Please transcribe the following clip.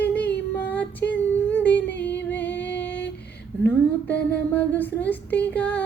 మార్చింది నీవే, నూతన మగు సృష్టిగా.